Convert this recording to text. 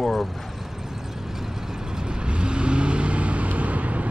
Orb.